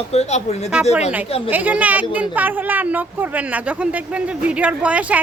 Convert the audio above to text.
করে কাপড় নেই, দিতে পারিনি, কাপড় নাই। এই জন্য একদিন পার হলে আর নক করবেন না। যখন দেখবেন যে ভিডিওর বয়স।